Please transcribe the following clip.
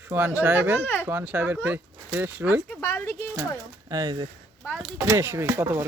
সোহান সাহেবের ফ্রেশ রুই। এই যে ফ্রেশ রুই কত বড়।